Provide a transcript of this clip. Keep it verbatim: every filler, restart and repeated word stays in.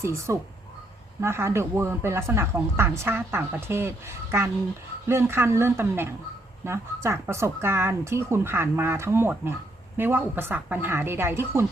ศรีสุข นะคะ The World เป็นลักษณะของต่างชาติต่างประเทศ การเลื่อนขั้นเลื่อนตำแหน่งนะจากประสบการณ์ที่คุณผ่านมาทั้งหมดเนี่ยไม่ว่าอุปสรรคปัญหาใด ๆ ที่คุณ